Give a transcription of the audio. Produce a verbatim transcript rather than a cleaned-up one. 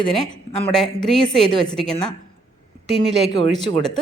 ഇതിനെ നമ്മുടെ ഗ്രീസ് ചെയ്ത് വെച്ചിരിക്കുന്ന ടിന്നിലേക്ക് ഒഴിച്ചു കൊടുത്ത്.